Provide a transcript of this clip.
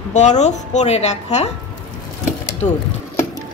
বরফ করে রাখা দুধ।